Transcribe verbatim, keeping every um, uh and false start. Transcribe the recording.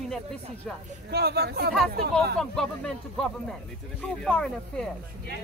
Decision. It has to go from government to government, through foreign affairs.